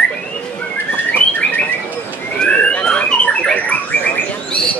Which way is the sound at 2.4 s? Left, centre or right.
Centre.